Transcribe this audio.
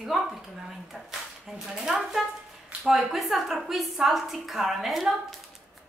Perché ovviamente è intollerante. Poi quest'altra qui, Salty Caramel.